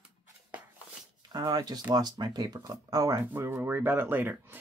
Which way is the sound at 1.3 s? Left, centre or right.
Right.